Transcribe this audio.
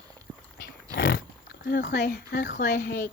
ค่อยๆ ค่อยๆ ให้